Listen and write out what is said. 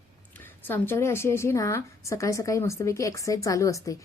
So आमच्याकडे अशी अशी ना सकाळी सकाळी मस्तपैकी एक्सरसाइज चालू असते.